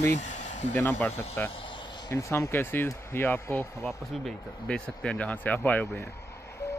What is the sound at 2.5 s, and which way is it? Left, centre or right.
Speech, left.